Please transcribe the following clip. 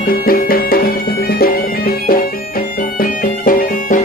(no speech)